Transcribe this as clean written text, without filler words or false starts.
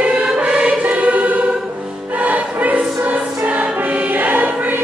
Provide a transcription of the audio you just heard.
You may do, that Christmas can be every.